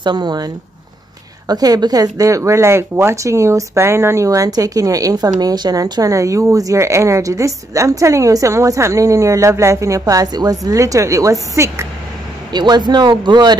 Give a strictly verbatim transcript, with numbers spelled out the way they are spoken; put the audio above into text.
Someone. Okay, because they were like watching you, spying on you, and taking your information and trying to use your energy. This, I'm telling you, something was happening in your love life in your past. It was literally, it was sick. It was no good.